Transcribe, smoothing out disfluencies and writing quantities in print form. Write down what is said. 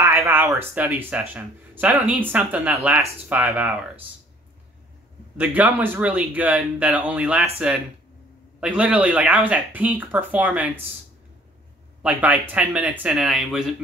5-hour study session. So I don't need something that lasts 5 hours. The gum was really good that it only lasted, like literally, like I was at peak performance like by 10 minutes in, and I was